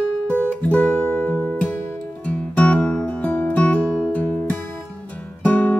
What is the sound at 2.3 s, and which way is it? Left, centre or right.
Music, centre.